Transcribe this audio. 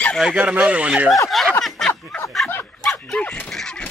I got another one here.